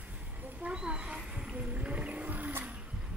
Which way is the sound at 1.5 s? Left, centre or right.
Right.